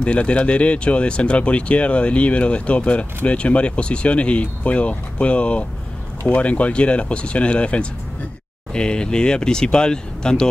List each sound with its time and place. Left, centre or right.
0.0 s speech: left